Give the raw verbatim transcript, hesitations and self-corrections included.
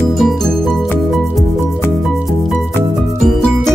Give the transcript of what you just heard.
(no speech)